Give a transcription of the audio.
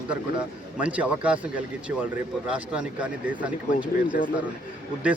అందరూ కూడా మంచి అవకాశం కలిగించి వాళ్ళు రేపు రాష్ట్రానికి కానీ దేశానికి మంచి పేరు తెస్తారని ఉద్దేశం.